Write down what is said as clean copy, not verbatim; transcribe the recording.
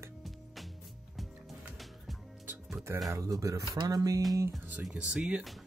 Put that out a little bit in front of me so you can see it.